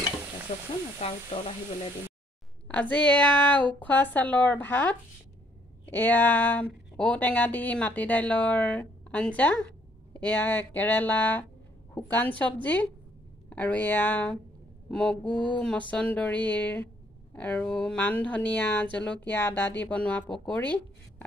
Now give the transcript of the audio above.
চাওকচোন, এটা উতল আহিবলৈ দিম। আজি এয়া উখোৱা চাউলৰ ভাত, এয়া ঔটেঙা দি মাটি দাইলৰ আঞ্জা, এয়া কেৰেলা শুকান চব্জি আৰু এয়া মগু মচন্দৰীৰ আৰু মান ধনিয়া, জলকীয়া, আদা দি বনোৱা পকৰি।